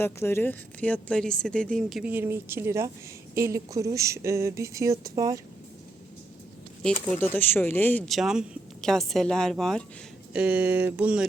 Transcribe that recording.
Bardakları fiyatları ise dediğim gibi 22 lira 50 kuruş bir fiyat var. Evet, burada da şöyle cam kaseler var. Bunları